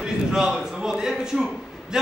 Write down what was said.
Жизнь жалуется. Вот, я хочу для